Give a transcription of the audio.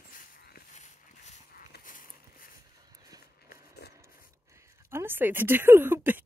Honestly, they do look big.